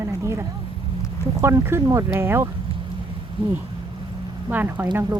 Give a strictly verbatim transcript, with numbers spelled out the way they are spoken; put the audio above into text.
ขนาดนี้แหละ ทุกคนขึ้นหมดแล้ว นี่ บ้านหอยนางรม